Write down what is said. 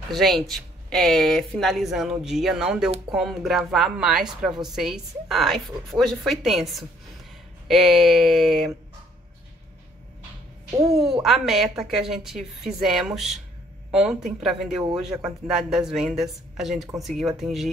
Gente, finalizando o dia, não deu como gravar mais pra vocês. Ai, hoje foi tenso. A meta que a gente fizemos ontem pra vender hoje, a quantidade das vendas, a gente conseguiu atingir.